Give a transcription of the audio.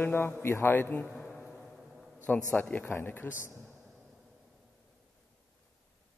Wie Heiden, sonst seid ihr keine Christen.